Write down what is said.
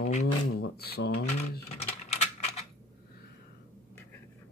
What size?